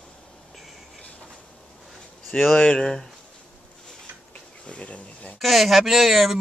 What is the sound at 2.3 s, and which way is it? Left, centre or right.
Speech, centre.